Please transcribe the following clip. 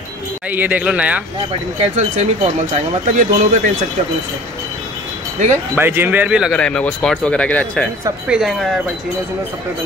भाई ये देख लो नया। नया pattern casual semi formals आएगा, मतलब ये दोनों पे पहन सकते हैं अपन इसको। ठीक है भाई, जिम वेयर भी लग रहा है मेरे को, स्कॉट्स वगैरह के लिए अच्छा है। सब पे जाएगा यार भाई, चीनो सीनो सब पे।